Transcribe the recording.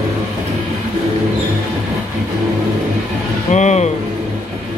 Oh.